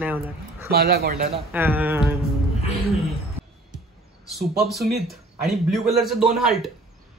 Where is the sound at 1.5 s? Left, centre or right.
Centre.